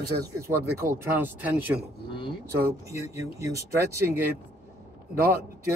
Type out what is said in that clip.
It's what they call transtensional. So you stretching it not